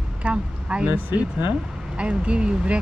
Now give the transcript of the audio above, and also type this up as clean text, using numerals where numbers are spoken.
Come, I will Let's eat, huh? I will give you breakfast.